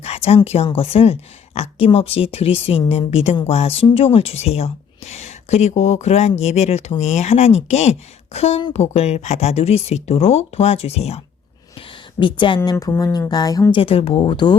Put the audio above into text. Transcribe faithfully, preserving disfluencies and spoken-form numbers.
가장 귀한 것을 아낌없이 드릴 수 있는 믿음과 순종을 주세요. 그리고 그러한 예배를 통해 하나님께 큰 복을 받아 누릴 수 있도록 도와주세요. 믿지 않는 부모님과 형제들 모두.